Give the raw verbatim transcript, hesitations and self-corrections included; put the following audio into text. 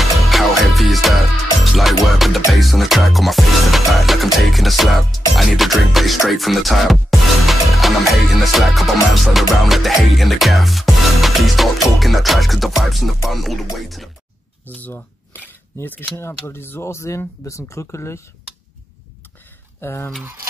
How heavy is that? Light work with the bass on the track, on my face to the back like I'm taking a slap. I need a drink, but it's straight from the tap. And I'm hating the slack, couple man slide around like they hate in the gaff. Please stop talking that trash, 'cause the vibes in the front all the way to the So. Wenn ich jetzt geschnitten habe, soll die so aussehen. Ein bisschen krückelig. Ähm,